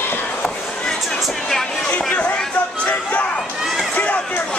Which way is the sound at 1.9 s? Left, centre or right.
Left.